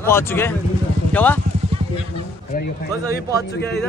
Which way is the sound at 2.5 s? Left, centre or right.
Left.